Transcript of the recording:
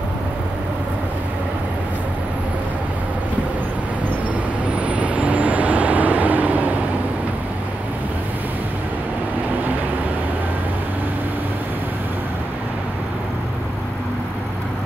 (no speech)